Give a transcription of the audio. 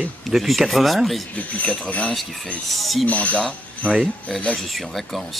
Depuis 80? Depuis 80, ce qui fait 6 mandats. Oui. Là, je suis en vacances.